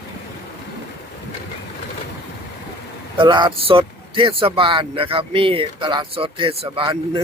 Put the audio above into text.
ตลาดสดเทศบาลนะครับ มีตลาดสดเทศบาล